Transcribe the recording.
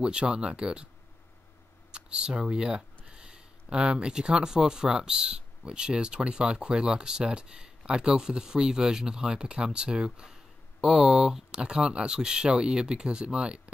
Which aren't that good. So yeah. If you can't afford Fraps, which is 25 quid like I said, I'd go for the free version of HyperCam 2. Or, I can't actually show it you because it might